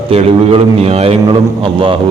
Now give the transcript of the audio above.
തെളിവുകളും ന്യായങ്ങളും അള്ളാഹു.